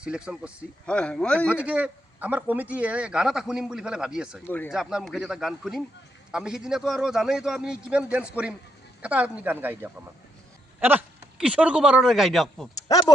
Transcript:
Selection কৰিছি। হয় হয় মই গতিকে আমাৰ কমিটিয়ে গান এটা শুনিম বুলি পেলাই ভাবি আছে যে আপোনাৰ মুখেদি এটা গান শুনিম আমি। সিদিনাতো আৰু জানেইতো আমি কিমান ডেন্স কৰিম। এটা আপুনি গান গাই দিয়ক আমাক। এটা কিশোৰ কুমাৰৰে গাই দিয়ক।